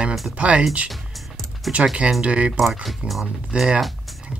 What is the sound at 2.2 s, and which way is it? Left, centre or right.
Speech, right.